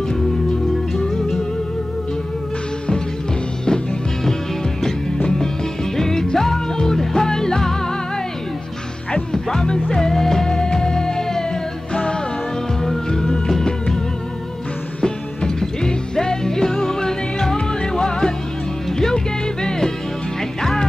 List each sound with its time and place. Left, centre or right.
0.9 s music: centre
3.6 s music: centre
9.1 s music: centre
11.9 s music: left
12.8 s music: centre